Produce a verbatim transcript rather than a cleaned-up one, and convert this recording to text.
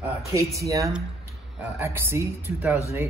Uh, K T M uh, X C two thousand eight.